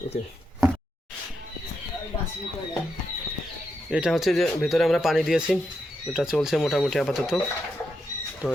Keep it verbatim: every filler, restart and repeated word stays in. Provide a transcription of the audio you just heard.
ওকে, এটা হচ্ছে যে ভেতরে আমরা পানি দিয়েছি, এটা চলছে মোটামুটি আপাতত। তো।